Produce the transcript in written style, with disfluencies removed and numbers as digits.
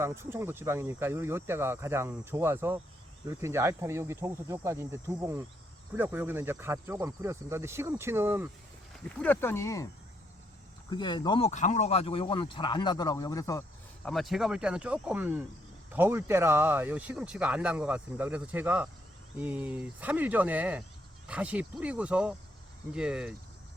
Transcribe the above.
충청도 지방이니까 요때가 가장 좋아서 이렇게 이제 알타리 여기 저기서 저까지 이제 두 봉 뿌렸고 여기는 이제 갓 조금 뿌렸습니다. 근데 시금치는 뿌렸더니 그게 너무 가물어 가지고 요거는 잘 안 나더라고요. 그래서 아마 제가 볼 때는 조금 더울 때라 요 시금치가 안 난 것 같습니다. 그래서 제가 이 3일 전에 다시 뿌리고서 이제